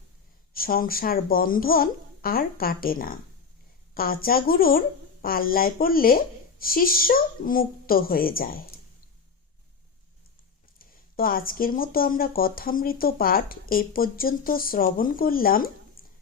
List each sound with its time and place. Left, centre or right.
0.5 s speech: left
10.8 s speech: left
16.0 s a sound: left